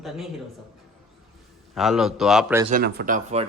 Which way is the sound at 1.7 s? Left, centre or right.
Centre.